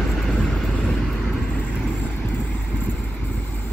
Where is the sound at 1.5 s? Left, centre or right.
Centre.